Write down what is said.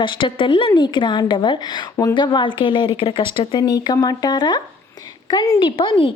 கஷ்டத்தெல்லாம் நீக்கிற ஆண்டவர் உங்கள் வாழ்க்கையில் இருக்கிற கஷ்டத்தை நீக்க மாட்டாரா? கண்டிப்பாக.